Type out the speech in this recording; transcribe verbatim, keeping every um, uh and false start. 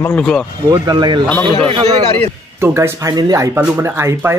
আমাক নোখোৱা? বহুত ভাল লাগিল। আমাক নোখোৱা? তো গাইজ, ফাইনেলি আহি পালোঁ, মানে আহি পাই।